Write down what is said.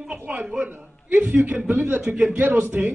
Ko wabibona, If you can believe that you can get those things,